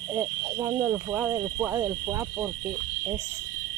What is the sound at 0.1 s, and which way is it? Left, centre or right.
Speech, centre.